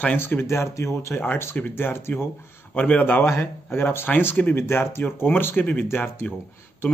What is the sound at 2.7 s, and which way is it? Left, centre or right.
Speech, left.